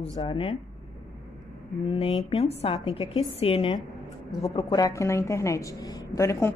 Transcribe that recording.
Usar, né? Nem pensar, tem que aquecer, né? Eu vou procurar aqui na internet. Então, ele